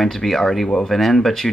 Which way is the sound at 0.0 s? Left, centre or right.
Centre.